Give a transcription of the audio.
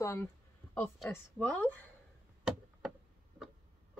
One off as well.